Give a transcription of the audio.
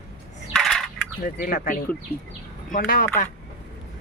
இந்த சீலா தனி. குட்டி. கொண்டா வாப்பா.